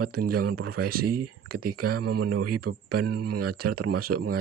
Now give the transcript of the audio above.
Tunjangan profesi. Ketiga, memenuhi beban mengajar termasuk.